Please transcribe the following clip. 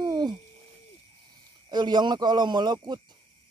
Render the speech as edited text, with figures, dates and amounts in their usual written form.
Ayo liangna ke alam malakut.